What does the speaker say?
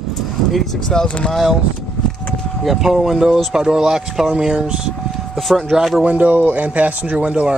86,000 miles. We got power windows, power door locks, power mirrors. The front driver window and passenger window are